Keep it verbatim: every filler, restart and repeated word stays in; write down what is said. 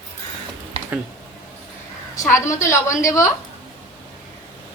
স্বাদ মতো লবণ দেব।